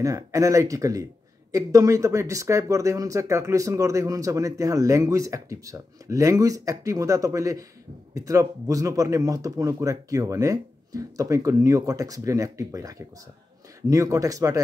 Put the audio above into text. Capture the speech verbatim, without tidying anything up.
होइन, एनालाइटिकली एकदमै तपाईँ डिस्क्राइब गर्दै हुनुहुन्छ, क्यालकुलेसन गर्दै हुनुहुन्छ भने त्यहाँ ल्याङ्ग्वेज एक्टिभ छ। ल्याङ्ग्वेज एक्टिभ हुँदा तपाईँले भित्र बुझ्नुपर्ने महत्त्वपूर्ण कुरा के हो भने तपाईँको नियोकर्टेक्स ब्रेन एक्टिभ भइराखेको छ। नियोकर्टेक्सबाट।